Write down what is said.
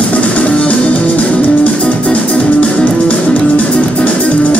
(no speech)